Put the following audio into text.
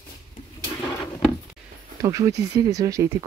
Donc je vous disais, désolée, j'ai été